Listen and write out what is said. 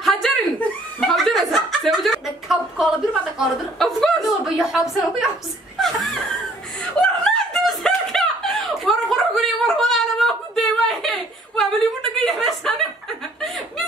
Ha jarin, maxaa u jaraysaa? See u jar? Koola bir baa, koola bir. Of course. Mid walba iyo xoobsan ku xoobsan. War naagta masaaka, war qurux guriga, war walaala waa ku day waaye, waa bali mu dhagan yahay meeshaan.